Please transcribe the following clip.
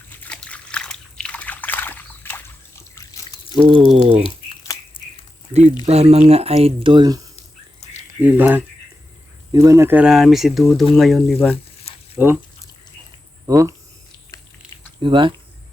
Oh. Di ba mga idol? Di ba? Di ba nakarami si Dudong ngayon, di ba? Oh. Oh. Di ba?